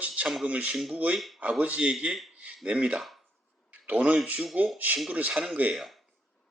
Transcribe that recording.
지참금을 신부의 아버지에게 냅니다. 돈을 주고 신부를 사는 거예요.